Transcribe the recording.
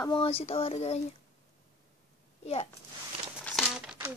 Mau ngasih tahu harganya. Ya. Satu.